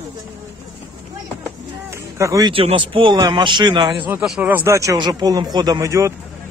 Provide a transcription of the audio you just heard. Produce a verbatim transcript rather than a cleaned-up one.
Как вы видите, у нас полная машина, несмотря на то, что раздача уже полным ходом идет.